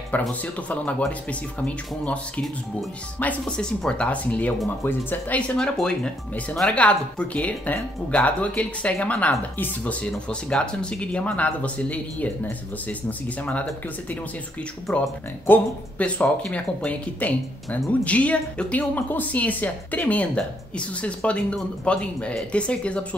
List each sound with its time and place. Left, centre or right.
0.3 s speech: centre
5.4 s speech: centre
14.9 s speech: centre
15.4 s speech: centre